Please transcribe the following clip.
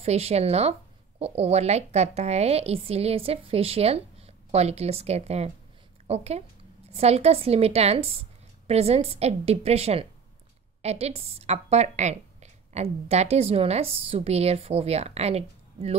Facial nerve को ओवरलाई करता है, इसीलिए इसे फेशियल कॉलिकुलस कहते हैं। Okay, sulcus limitans presents a depression at its upper end and that is known as superior fovea, and it